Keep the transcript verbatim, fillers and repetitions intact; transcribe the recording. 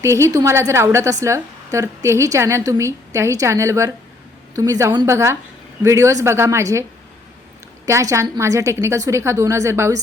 तेही तुम्हाला जर आवडत असलं तर तेही चॅनल तुम्ही त्याही चॅनलवर तुम्ही जाऊन बघा, व्हिडिओज बघा माझे. त्या चॅन माझ्या टेक्निकल सुरेखा दोन हजार बावीस.